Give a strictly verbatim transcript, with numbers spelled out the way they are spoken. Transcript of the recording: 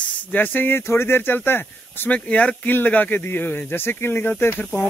जैसे ये थोड़ी देर चलता है उसमें यार कील लगा के दिए हुए हैं, जैसे कील निकलते हैं फिर पाँव।